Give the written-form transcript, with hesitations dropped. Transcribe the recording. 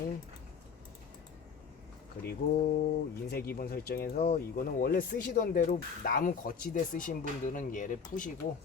그리고 인쇄 기본 설정에서 이거는 원래 쓰시던 대로 나무 거치대 쓰신 분들은 얘를 푸시고.